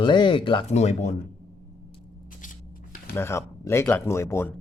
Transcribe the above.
เลขหลักหน่วยบน นะครับ เลขหลักหน่วยบน